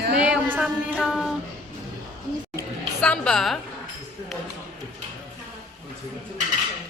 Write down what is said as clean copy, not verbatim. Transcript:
네, 감사합니다. Samba.